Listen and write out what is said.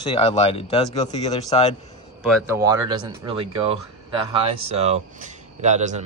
Actually, I lied. It does go through the other side, but the water doesn't really go that high, so that doesn't